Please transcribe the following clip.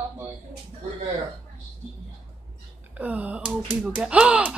Put it down. Old people get.